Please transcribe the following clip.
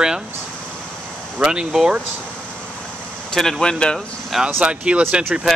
Rims, running boards, tinted windows, outside keyless entry.